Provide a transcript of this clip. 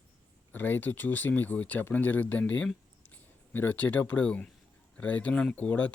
రైతు చూసి మీకు చెప్పడం జరుగుద్దండి. మీరు వచ్చేటప్పుడు రైతులను కూడా.